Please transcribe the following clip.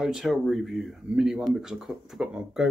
Hotel review, mini one because I forgot my